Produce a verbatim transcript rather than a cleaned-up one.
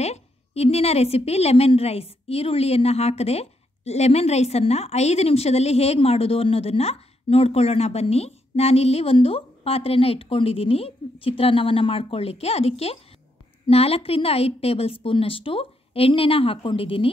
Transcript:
ಇಂದಿನ recipe lemon rice. ಈರುಳ್ಳಿಯನ್ನು ಹಾಕದೆ ಲೆಮನ್ ರೈಸನ್ನು ಐದು ನಿಮಿಷದಲ್ಲಿ ಹೇಗೆ ಮಾಡೋದು ಅನ್ನೋದನ್ನು ನೋಡ್ಕೊಳ್ಳೋಣ ಬನ್ನಿ. ನಾನಿಲ್ಲಿ ಒಂದು ಪಾತ್ರೆನ ಇಟ್ಕೊಂಡಿದ್ದೀನಿ ಚಿತ್ರಾನ್ನವನ್ನು ಮಾಡ್ಕೊಳ್ಳಿಕ್ಕೆ. ಅದಕ್ಕೆ ನಾಲ್ಕರಿಂದ ಐದು ಟೇಬಲ್ ಸ್ಪೂನ್ನಷ್ಟು ಎಣ್ಣೆನ ಹಾಕ್ಕೊಂಡಿದ್ದೀನಿ.